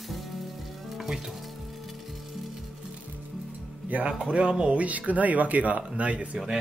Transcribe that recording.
ほいと。いやー、これはもう美味しくないわけがないですよね。